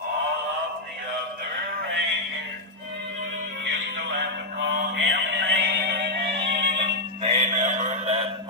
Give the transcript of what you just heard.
All of the other reindeer used to laugh and call him names. They never let